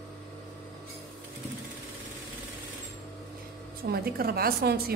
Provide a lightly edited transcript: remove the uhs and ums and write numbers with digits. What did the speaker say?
ثم ديك 4 سنتيم.